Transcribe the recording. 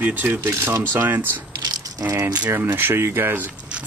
YouTube, Big Tom Science, and here I'm going to show you guys